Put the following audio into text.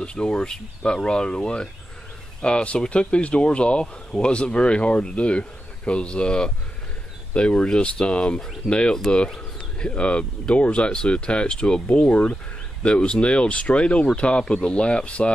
This door is about rotted away. So we took these doors off. It wasn't very hard to do because they were just nailed. The door was actually attached to a board that was nailed straight over top of the lap side.